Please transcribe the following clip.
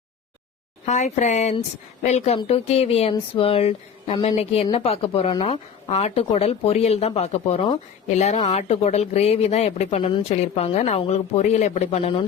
Hi friends, welcome to KVM's world. நம்ம இன்னைக்கு என்ன பார்க்க போறோம்னா ஆட்டுக்குடல் பொரியல் தான் பார்க்க போறோம். எல்லாரும் ஆட்டுக்குடல் கிரேவி தான் எப்படி பண்ணணும்னு சொல்லியிருப்பாங்க. நான் உங்களுக்கு பொரியல் எப்படி பண்ணணும்னு.